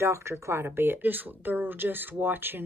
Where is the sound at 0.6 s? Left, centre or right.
Right.